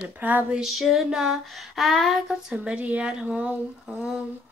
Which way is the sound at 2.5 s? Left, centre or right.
Right.